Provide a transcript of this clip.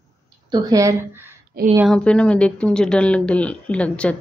तो खैर यहाँ पे ना मैं देखती हूँ मुझे डर लग जाता।